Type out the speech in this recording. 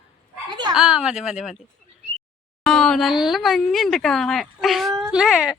ആ, മതി മതി മതി. ആ, നല്ല ഭംഗിയുണ്ട് കാണാൻ, അല്ലേ?